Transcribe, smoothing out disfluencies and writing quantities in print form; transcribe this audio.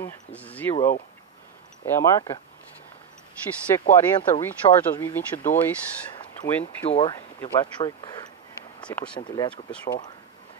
Zero é a marca. XC40 Recharge 2022 Twin Pure Electric, 100% elétrico, pessoal.